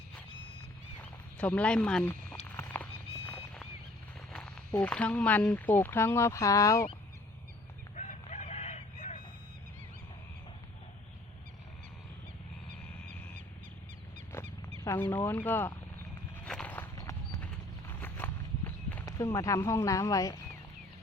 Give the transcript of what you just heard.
ชมไร่มัน ปลูกทั้งมัน ปลูกทั้งมะพร้าว ฝั่งโน้นก็ เพิ่งมาทำห้องน้ำไว้